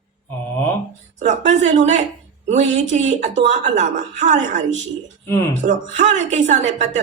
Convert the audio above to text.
ဩ။ ဆိုတော့ ပန်ဆယ်လိုနဲ့ ငွေရေးကြေးရေးအသွားအလာမှာ ဟတဲ့ဟာတွေရှိတယ်။ ဆိုတော့ ဟတဲ့ကိစ္စနဲ့ပတ်သက်